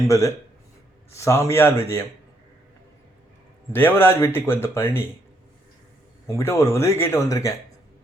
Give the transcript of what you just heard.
50. சாமியார் விஜயம். தேவராஜ் வீட்டுக்கு வந்த பழனி, உங்ககிட்ட ஒரு உதவி கேட்டு வந்திருக்கேன்.